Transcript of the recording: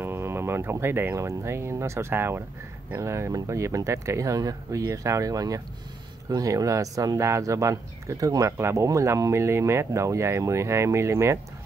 Mà mình không thấy đèn là mình thấy nó sao sao rồi đó. Nên là mình có dịp mình test kỹ hơn nha, video sau đi các bạn nha. Thương hiệu là Sanda Japan, kích thước mặt là 45 mm, độ dày 12 mm.